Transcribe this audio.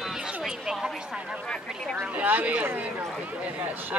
Usually they have you sign up pretty early. Yeah, we got an email today.